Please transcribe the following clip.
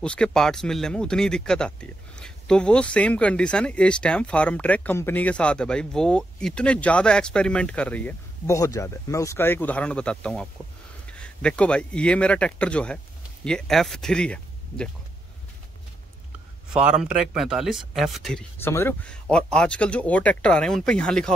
उसके पार्ट्स मिलने में उतनी ही दिक्कत आती है। तो वो सेम कंडीशन इस time farm track company के साथ है भाई। वो इतने ज़्यादा एक्सपेरिमेंट कर रही है, बहुत ज़्यादा। मैं उसका एक उदाहरण बताता हूँ आपको। देखो भाई, ये मेरा ट्रैक्टर जो है ये F3 है, देखो farm track 45 F3, समझ रहे हो। और आजकल जो और ट्रैक्टर आ रहे हैं उन पे यहाँ लिखा